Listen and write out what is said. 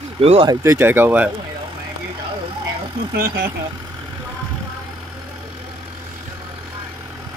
Đúng rồi, chơi trời cầu mà.